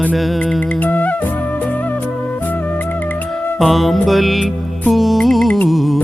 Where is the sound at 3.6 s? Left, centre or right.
Centre.